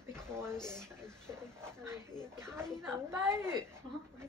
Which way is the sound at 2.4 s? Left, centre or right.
Centre.